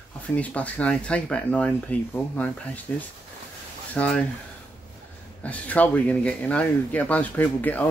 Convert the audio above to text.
I think this bus can only take about 9 people, 9 passengers. So that's the trouble you're going to get, you know. You get a bunch of people get on.